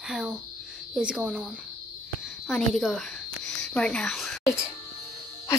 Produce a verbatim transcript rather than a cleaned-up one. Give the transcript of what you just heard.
Hell is going on? I need to go right now. Wait. I